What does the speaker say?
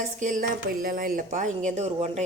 ஸ்கேல்லாம் இப்போ இல்லைலாம் இல்லைப்பா. இங்கேருந்து ஒரு 1.5.